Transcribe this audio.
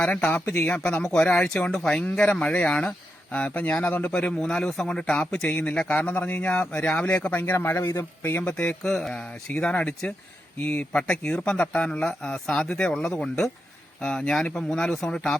മരം ടാപ്പ് ചെയ്യാം. ഇപ്പം നമുക്ക് ഒരാഴ്ച കൊണ്ട് ഭയങ്കര മഴയാണ്. ഇപ്പം ഞാനതുകൊണ്ട് ഇപ്പോൾ ഒരു 3-4 ദിവസം കൊണ്ട് ടാപ്പ് ചെയ്യുന്നില്ല. കാരണം എന്ന് പറഞ്ഞു കഴിഞ്ഞാൽ രാവിലെയൊക്കെ ഭയങ്കര മഴ പെയ്യുമ്പോഴത്തേക്ക് ശീതാനം അടിച്ച് ഈ പട്ടയ്ക്ക് ഈർപ്പം തട്ടാനുള്ള സാധ്യത ഉള്ളത് കൊണ്ട് ഞാനിപ്പം 3-4 ദിവസം കൊണ്ട് ടാപ്പ്.